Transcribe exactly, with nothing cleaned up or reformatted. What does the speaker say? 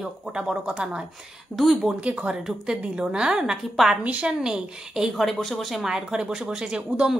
হোক, ওটা বড় কথা নয়। দুই বোনকে ঘরে ঢুকতে দিল না, নাকি পারমিশন নেই। এই ঘরে বসে বসে, মায়ের ঘরে বসে বসে যে উদম।